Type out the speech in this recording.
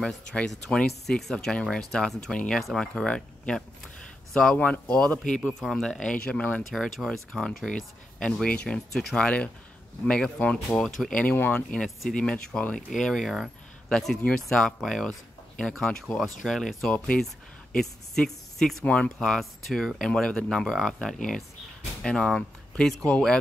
Today is the 26th of January 2020. Yes, am I correct? Yep. So I want all the people from the Asia mainland territories, countries, and regions to try to make a phone call to anyone in a city metropolitan area that's in New South Wales in a country called Australia. So please, it's 661 plus 2 and whatever the number of that is. And please call whoever.